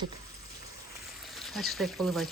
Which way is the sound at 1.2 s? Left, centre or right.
Centre.